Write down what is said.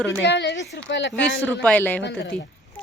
किती आले? 20 रुपयाला काय? 20 रुपयाला आहे होतं ती.